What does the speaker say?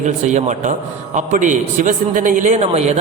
செய்ய மாட்டோம். அப்படி சிவசிந்தனையிலே நம்ம